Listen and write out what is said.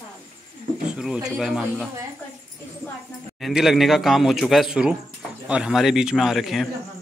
शुरू हो चुका है मामला, मेहंदी लगने का काम हो चुका है शुरू और हमारे बीच में आ रखे हैं।